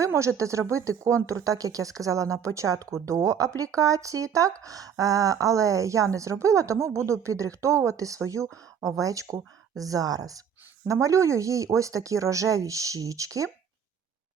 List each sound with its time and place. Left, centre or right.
0.0 s a woman's voice: right